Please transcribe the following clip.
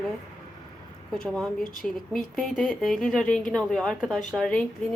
Kocaman bir çiğlik. Milkmaid de lila rengini alıyor arkadaşlar. Renkli.